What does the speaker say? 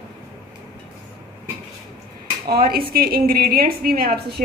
और इसके इंग्रेडिएंट्स भी मैं आपसे शेयर।